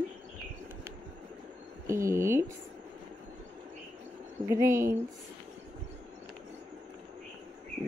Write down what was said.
Eats grains.